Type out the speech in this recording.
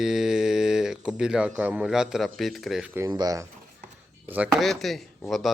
Біля акумулятора під кришкою. Він буде закритий, вода.